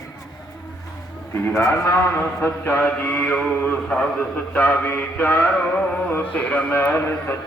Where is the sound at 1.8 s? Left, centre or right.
Left.